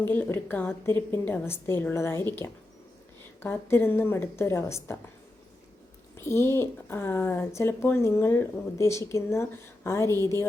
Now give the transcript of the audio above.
ഒരു കാത്തിരിപ്പിന്റെ അവസ്ഥയിലുള്ളതായിരിക്കാം. കാത്തിരുന്ന് മടുത്തൊരവസ്ഥ. ചിലപ്പോൾ നിങ്ങൾ ഉദ്ദേശിക്കുന്ന ആ രീതികൾ.